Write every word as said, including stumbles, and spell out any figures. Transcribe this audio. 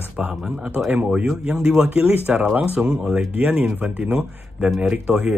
Kesepahaman atau M O U yang diwakili secara langsung oleh Gianni Infantino dan Erick Thohir.